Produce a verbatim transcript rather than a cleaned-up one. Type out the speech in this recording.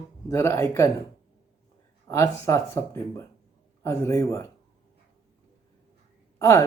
जरा ऐका ना. आज सात सप्टेंबर, आज रविवार. आज.